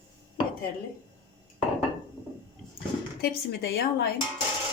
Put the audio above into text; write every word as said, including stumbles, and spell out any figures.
Yeterli. Tepsimi de yağlayayım.